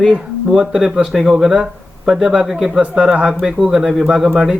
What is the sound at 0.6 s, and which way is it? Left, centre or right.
A man's voice, centre.